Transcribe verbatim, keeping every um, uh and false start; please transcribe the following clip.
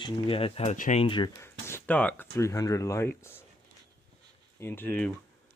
Teaching you guys how to change your stock three hundred lights into